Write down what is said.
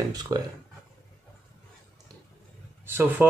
M square. So for